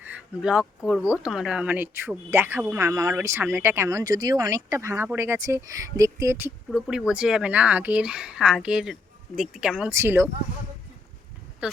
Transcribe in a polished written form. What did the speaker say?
Blog করব, তোমরা মানে দেখাবো মামার বাড়ির সামনেটা কেমন। যদিও অনেকটা ভাঙা পড়ে গেছে, দেখতে ঠিক পুরোপুরি বোঝা যাবে না আগের আগের দেখতে কেমন ছিল। তো।